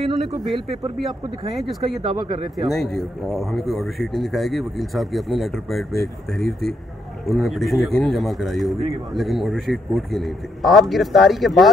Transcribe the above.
इन्होंने कोई bell pepper भी आपको दिखाए हैं जिसका ये दावा कर रहे थे? नहीं जी, हमें कोई ऑर्डर शीट नहीं दिखाई गई। वकील साहब की अपने लेटर पैड पे एक तहरीर थी, उन्होंने पिटीशन यकीनन जमा कराई होगी, लेकिन order sheet court की नहीं थी। आप गिरफ्तारी के बाद।